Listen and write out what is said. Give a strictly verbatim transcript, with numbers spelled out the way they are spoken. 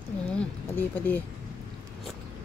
อืมพอดีพอดี